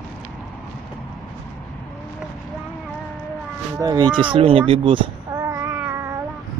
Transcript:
Да, видите, слюни бегут.